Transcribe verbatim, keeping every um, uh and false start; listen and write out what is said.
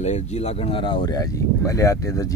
जी लागण हो रहा जी, पहले आते तो।